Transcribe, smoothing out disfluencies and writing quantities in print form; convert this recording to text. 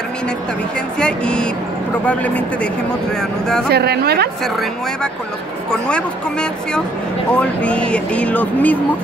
Termina esta vigencia y probablemente dejemos reanudado. ¿Se renueva? Se renueva con nuevos comercios y los mismos.